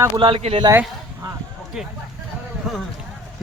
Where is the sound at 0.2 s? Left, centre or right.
Right.